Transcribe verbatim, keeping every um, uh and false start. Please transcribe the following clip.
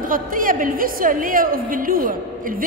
متغطيه بال visceral layer of pleura.